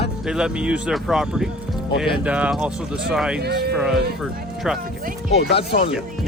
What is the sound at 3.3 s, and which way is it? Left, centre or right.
Speech, right.